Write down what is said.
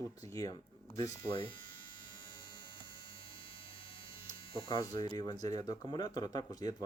Тут є дисплей, показує рівень заряду акумулятора, також є два.